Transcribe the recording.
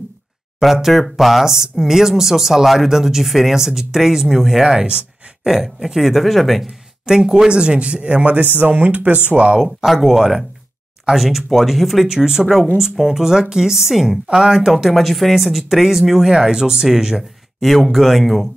Para ter paz, mesmo seu salário dando diferença de R$ 3.000? É, minha querida, veja bem, tem coisas, gente, é uma decisão muito pessoal. Agora, a gente pode refletir sobre alguns pontos aqui, sim. Ah, então tem uma diferença de R$ 3.000, ou seja, eu ganho